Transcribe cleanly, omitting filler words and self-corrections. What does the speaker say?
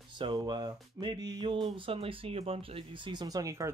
So maybe you'll suddenly see you see some Sungi cards.